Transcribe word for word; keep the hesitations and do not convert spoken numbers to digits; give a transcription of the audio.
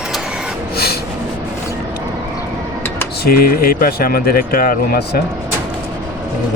সিঁড়ির এই পাশে আমাদের একটা রুম আছে।